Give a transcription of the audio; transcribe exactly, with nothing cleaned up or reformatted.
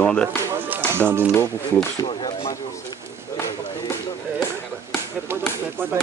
Onda, dando um novo fluxo.